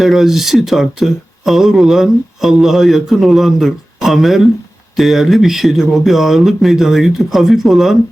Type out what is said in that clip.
Terazisi tartı. Ağır olan Allah'a yakın olandır. Amel değerli bir şeydir. O bir ağırlık meydana getirir. Hafif olan